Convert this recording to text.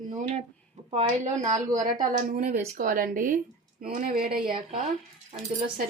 నూనె పాయిలో 4 అరటాల నూనె వేసుకోవాలండి. నూనె వేడయ్యాక అందులో.